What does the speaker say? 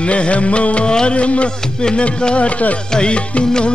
හැම වාරෙම වෙන කාටත් අයිති.